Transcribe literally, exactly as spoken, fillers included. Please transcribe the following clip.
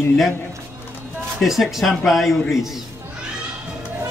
Leng tesek sampai uris.